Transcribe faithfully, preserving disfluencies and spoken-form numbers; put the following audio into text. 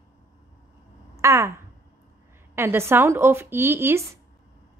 A. And the sound of E is.